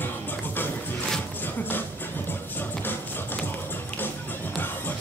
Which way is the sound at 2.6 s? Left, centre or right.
Left.